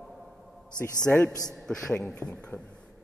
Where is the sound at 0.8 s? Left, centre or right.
Right.